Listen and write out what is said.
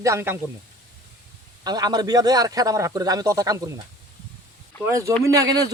দে, আমি কাম করবো। আমি আমার বিয়া দে আর খেত আমার ভাগ করে দে, আমি তত কাম করবো না। তোর জমি না কেনে।